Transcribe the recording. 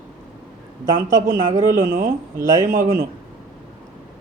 దంతపు నగురులును లయమగును.